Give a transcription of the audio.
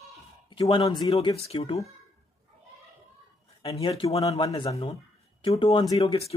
Q1 on 0 gives Q2, and here Q1 on 1 is unknown. Q2 on 0 gives